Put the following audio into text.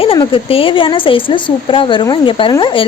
நமக்கு தேவையான சைஸில் சூப்பராக வருங்க. இங்கே பாருங்கள்.